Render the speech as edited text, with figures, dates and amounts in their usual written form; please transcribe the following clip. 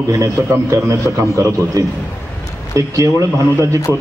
घेण्याचं काम करण्याचं काम करत होते. ते केवळ भानुदाजी.